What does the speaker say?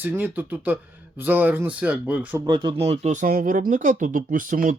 Ціні, то тут в залежності як, бо якщо брати одного і того самого виробника, то, допустимо,